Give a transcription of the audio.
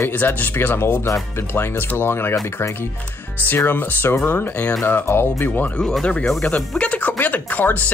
Is that just because I'm old and I've been playing this for long and I gotta be cranky? Serum Sovereign and All Will Be One. Ooh, oh, there we go. We got the card.